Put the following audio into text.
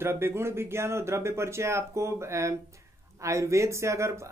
द्रव्यगुण विज्ञान और द्रव्य परिचय आपको आयुर्वेद से अगर